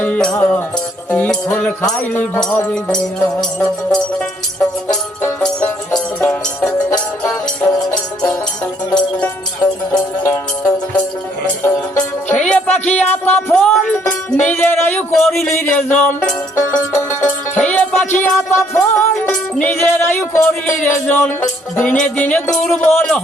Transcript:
কি ফল খাইলি ভবে গিয়া। খেয়ে পাখি আতা ফল নিজেরাই করিলি রে জল, খেয়ে পাখি আতা ফল নিজেরাই করলি রে জল, দিনে দিনে দুর্বল।